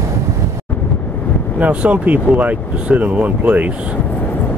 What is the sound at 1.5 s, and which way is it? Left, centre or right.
Speech, right.